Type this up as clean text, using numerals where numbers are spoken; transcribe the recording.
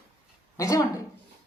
నిజమండి.